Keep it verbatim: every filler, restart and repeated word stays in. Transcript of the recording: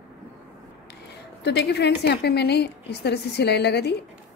तो देखिए फ्रेंड्स, यहाँ पे मैंने इस तरह से सिलाई लगा दी।